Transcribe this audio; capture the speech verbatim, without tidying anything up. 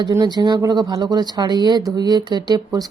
জন্য ঝিঙাগুলোকে ভালো করে ছাড়িয়ে ধুয়ে কেটে পরিষ্কার।